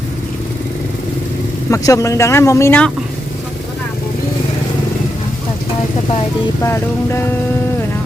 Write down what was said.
หมักชมดังๆ นั้นบ่มีเนาะ ทักทายสบายดีป้าลุงเด้อเนาะ